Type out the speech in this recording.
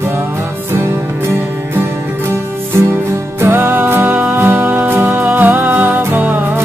בפייס. כמה.